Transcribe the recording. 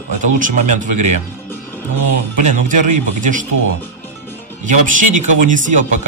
Это лучший момент в игре. Ну, блин, ну где рыба, где что? Я вообще никого не съел пока.